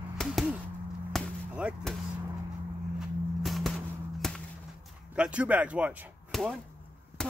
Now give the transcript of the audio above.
I like this. Got two bags, watch. One.